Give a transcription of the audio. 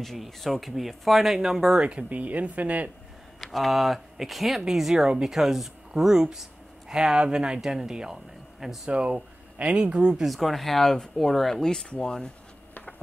So it could be a finite number, it could be infinite. It can't be zero because groups have an identity element. And so any group is going to have order at least one.